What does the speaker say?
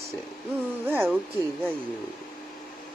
哦，好可爱哟。